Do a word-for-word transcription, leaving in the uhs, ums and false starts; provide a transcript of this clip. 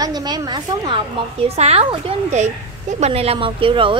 Lên giùm em mã số một, một triệu sáu cô chú anh chị. Chiếc bình này là một triệu rưỡi.